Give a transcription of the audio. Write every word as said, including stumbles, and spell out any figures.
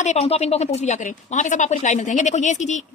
दे पाऊँ तो आप इनबॉक्स में पूछ लिया करें, वहाँ पे सब आपको रिप्लाई मिलते हैं। ये देखो, ये इसकी जी।